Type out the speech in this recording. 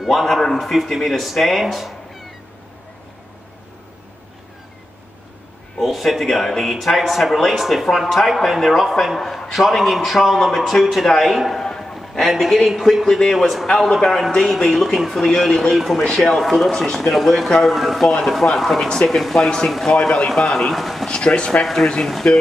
150 metre stand. All set to go. The tapes have released their front tape and they're off and trotting in trial number 2 today. And beginning quickly there was Aldebaran DB looking for the early lead for Michelle Phillips, and she's going to work over and find the front from in second place in Kai Valley Barney. Stress Factor is in third.